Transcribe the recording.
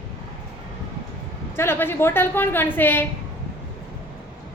ચલો, પછી બોટલ કોણ ગણશે?